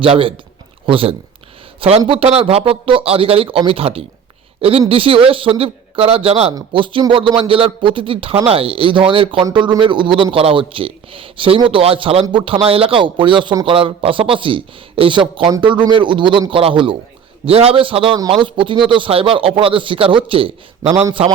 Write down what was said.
জাভেদ হোসেন, সালানপুর থানার ভারপ্রাপ্ত আধিকারিক অমিত হাটি। এদিন ডিসি ওয়েস্ট সন্দীপ কারা জানান, পশ্চিম বর্ধমান জেলার প্রতিটি থানায় এই ধরনের কন্ট্রোল রুমের উদ্বোধন করা হচ্ছে। সেই মতো আজ সালানপুর থানা এলাকাও পরিদর্শন করার পাশাপাশি এইসব কন্ট্রোল রুমের উদ্বোধন করা হলো। যেভাবে সাধারণ মানুষ প্রতিনিয়ত সাইবার অপরাধের শিকার হচ্ছে, নানান।